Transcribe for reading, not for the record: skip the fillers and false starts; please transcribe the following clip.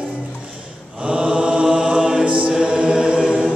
I said.